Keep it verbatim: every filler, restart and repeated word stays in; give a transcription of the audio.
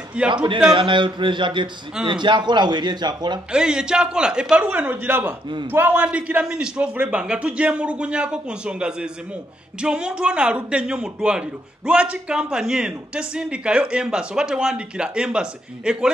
Yatuddamu. Nile Treasure Gates Mm. ekyakola weeri ekyakola. Eyo ekyakola. Ebbaluwa eno giraba. Mm. Twawandiikira Ministry of Labor nga tugyemulugunyako ku nsonga ze zimu nti omuntu ono aludde nnyo mu ddwaliro, lwaki kampani eno tesindikayo embassy oba tewandiikira embassy ekole.